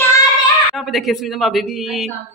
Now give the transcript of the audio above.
यहाँ पे देखिए सुनीता भाभी भी।